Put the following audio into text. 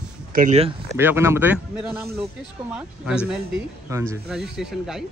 कर लिया। भैया आपका नाम बताइए। मेरा नाम लोकेश कुमार, जलमहल डी। हाँ जी। Registration guide.